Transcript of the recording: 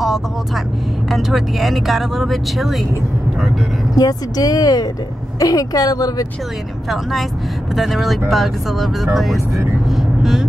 All the whole time. And toward the end, it got a little bit chilly. No, it didn't. Yes, it did. It got a little bit chilly and it felt nice, but then there were like bugs all over the place. Stadium. Hmm?